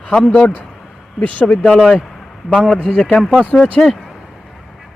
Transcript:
হামদর্দ বিশ্ববিদ্যালয় বাংলাদেশে যে ক্যাম্পাস রয়েছে।